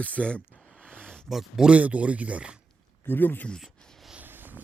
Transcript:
Ise bak buraya doğru gider. Görüyor musunuz?